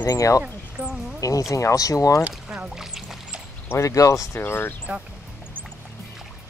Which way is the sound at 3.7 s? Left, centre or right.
Left.